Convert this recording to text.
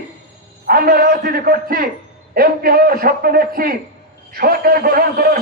আমরা রাজনীতি করছি, এমপি হওয়ার স্বপ্ন দেখছি, সরকার গঠন করার।